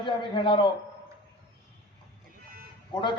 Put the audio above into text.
आम्ही घेणार आहोत. कुठं?